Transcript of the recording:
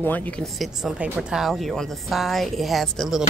Want, you can sit some paper towel here on the side. It has the little